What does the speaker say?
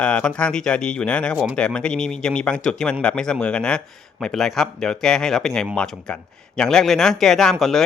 ค่อนข้างที่จะดีอยู่นะครับผมแต่มันก็ยังมีบางจุดที่มันแบบไม่เสมอกันนะ ไม่เป็นไรครับเดี๋ยวแก้ให้แล้วเป็นไงมาชมกัน อย่างแรกเลยนะ แก้ด้ามก่อนเลย